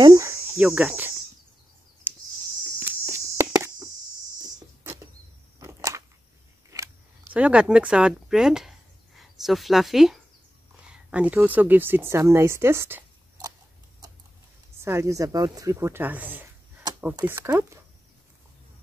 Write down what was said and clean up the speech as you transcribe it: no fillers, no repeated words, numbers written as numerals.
Then yogurt. So yogurt makes our bread so fluffy, and it also gives it some nice taste. So I'll use about 3/4 of this cup.